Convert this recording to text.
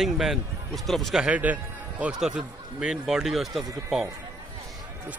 Man, उस तरफ उसका हेड है और उस तरफ मेन बॉडी और उस तरफ उसके पाँव। उस।